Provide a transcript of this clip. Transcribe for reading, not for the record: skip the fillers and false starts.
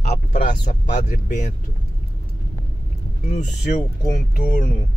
A Praça Padre Bento, no seu contorno.